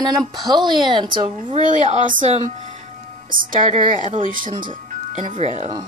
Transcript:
And an Empoleon, so really awesome starter evolutions in a row.